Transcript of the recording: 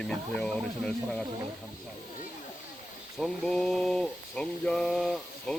민태호 어르신을 사랑하심을 감사합니다. 성부, 성자, 성.